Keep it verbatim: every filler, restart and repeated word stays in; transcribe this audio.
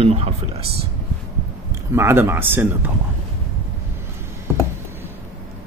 منه حرف ال s، ما عدا مع السن طبعا.